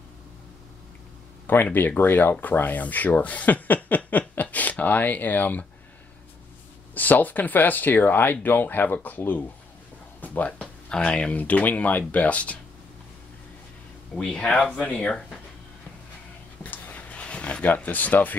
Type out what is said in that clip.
Going to be a great outcry, I'm sure. I am self-confessed here. I don't have a clue, but I am doing my best. We have veneer. I've got this stuff